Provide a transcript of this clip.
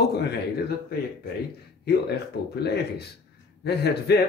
Ook een reden dat PHP heel erg populair is. Het web.